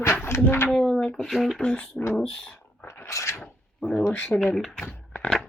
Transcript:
Abone olmayı ve like atmayı unutmuyorsunuz. Buraya başlayalım.